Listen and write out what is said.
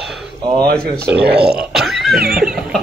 Oh, he's gonna spear.